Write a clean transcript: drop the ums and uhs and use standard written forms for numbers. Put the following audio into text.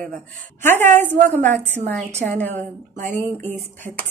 Hi guys, welcome back to my channel. My name is Pet.